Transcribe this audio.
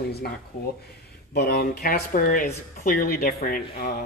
He's not cool. But Casper is clearly different.